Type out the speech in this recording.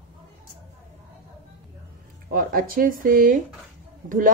और अच्छे से धुला।